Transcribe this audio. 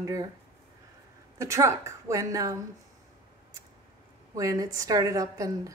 Under the truck when it started up and